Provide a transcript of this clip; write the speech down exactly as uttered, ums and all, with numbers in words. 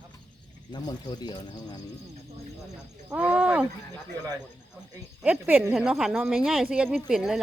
น้ำมนต์โชว์เดี่ยวนะครับงานนี้ โอ้ เอ็ดเป็นเถอะเนาะค่ะเนาะไม่ง่ายสิเอ็ดไม่เป็นเลย.